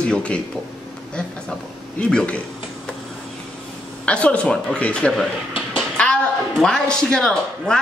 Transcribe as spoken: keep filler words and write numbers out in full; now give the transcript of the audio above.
Okay. Eh, that's not bad. You'd be okay. I saw this one. Okay, skip it. I, why is she gonna? Why?